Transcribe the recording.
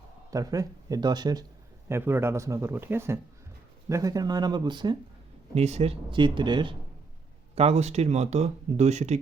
তারপরে এই 10-এর পুরোটা আলোচনা করবো, ঠিক আছে? দেখো, এখানে 9 নম্বর বলছে, নিচের চিত্রের কাগজটির মতো 200টি।